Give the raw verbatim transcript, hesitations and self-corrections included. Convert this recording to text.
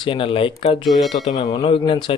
એના લાયકાત જોઈએ તો તમે મનોવિજ્ઞાન.